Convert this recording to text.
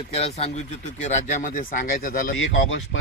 शेतकऱ्याला सांगू इच्छितो की राज्यामध्ये सांगायचं झालं 1 ऑगस्ट.